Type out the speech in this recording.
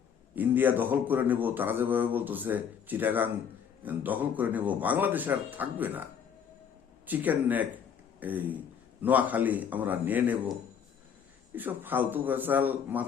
India দখল করে নেব, তারা যেভাবে বলতেছে চিটাগাং দখল করে নেব, বাংলাদেশ আর থাকবে না, চিকেন নেক এই নোয়াখালী আমরা নিয়ে নেব, এসব ফালতু পেঁচাল।